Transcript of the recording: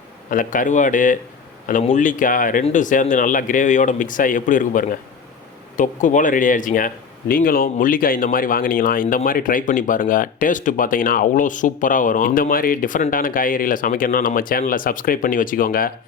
அந்த கருவாடு அந்த முள்ளிக்காய் ரெண்டும் சேர்ந்து நல்லா கிரேவியோட மிக்ஸ் ஆகி எப்படி இருக்குது பாருங்கள். தொக்கு போல் ரெடி ஆயிடுச்சுங்க. நீங்களும் முள்ளிக்காய் இந்த மாதிரி வாங்கினீங்களா இந்த மாதிரி ட்ரை பண்ணி பாருங்கள். டேஸ்ட்டு பார்த்தீங்கன்னா அவ்வளோ சூப்பராக வரும். இந்த மாதிரி டிஃப்ரெண்ட்டான காய்கறிகளை சமைக்கணும்னா நம்ம சேனலை சப்ஸ்கிரைப் பண்ணி வச்சுக்கோங்க.